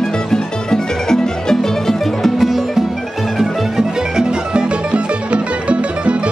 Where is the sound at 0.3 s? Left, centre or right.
Centre.